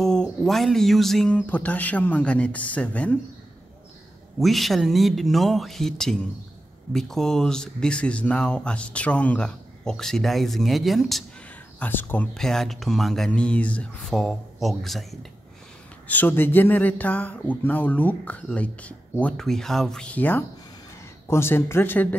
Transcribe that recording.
While using potassium manganate 7, we shall need no heating because this is now a stronger oxidizing agent as compared to manganese 4 oxide. So the generator would now look like what we have here. Concentrated